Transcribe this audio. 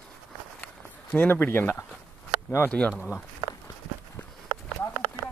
നീ എന്നെ പിടിക്കണ്ട, ഞാൻ ഒറ്റയ്ക്ക് നടന്നോളാം.